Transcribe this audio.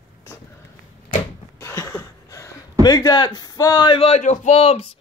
Make that 5 hydro pumps.